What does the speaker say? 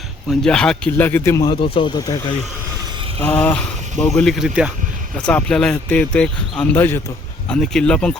म्हणजे हा किल्ला किती महत्त्वाचा होता त्या काळी भौगोलिकरित्या, याचा आपल्याला ते एक अंदाज येतो. आणि किल्ला पण.